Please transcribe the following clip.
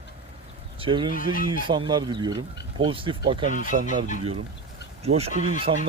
Çevrenize iyi insanlar diliyorum. Pozitif bakan insanlar diliyorum. Coşkulu insanlar.